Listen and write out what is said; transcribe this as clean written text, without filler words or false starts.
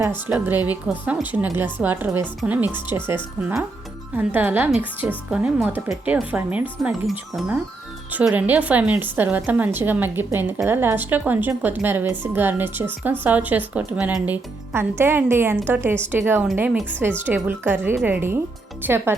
లాస్ట్లో గ్రేవీ కోసం చిన్న గ్లాస్ వాటర్ వేసుకొని మిక్స్ చేసేసుకుందాం. అంతా అలా మిక్స్ చేసుకొని మూత పెట్టి ఒక 5 మినిట్స్ మగ్గించుకుందాం. చూడండి, ఒక 5 మినిట్స్ తర్వాత మంచిగా మగ్గిపోయింది కదా. లాస్ట్లో కొంచెం కొత్తిమీర వేసి గార్నిష్ చేసుకొని సర్వ్ చేసుకోవటమేనండి. అంతే అండి, ఎంతో టేస్టీగా ఉండే mix vegetable curry ready. Chapati.